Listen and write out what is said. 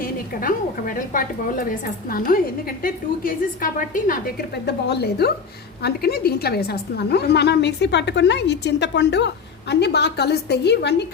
నేను ఇక్కడ ఒక వెడల్పాటి బౌల్లో వేసేస్తున్నాను, ఎందుకంటే 2 kgs కాబట్టి నా దగ్గర పెద్ద బౌల్ లేదు, అందుకని దీంట్లో వేసేస్తున్నాను. మనం మిక్సీ పట్టుకున్న ఈ చింతపండు అన్నీ బాగా కలుస్తాయి. ఇవన్నీ.